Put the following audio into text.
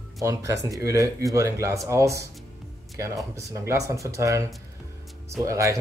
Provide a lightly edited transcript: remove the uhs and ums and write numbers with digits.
Und pressen die Öle über dem Glas aus. Gerne auch ein bisschen am Glasrand verteilen. So erreichen